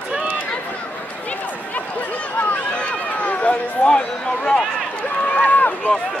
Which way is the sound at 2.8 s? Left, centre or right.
Left.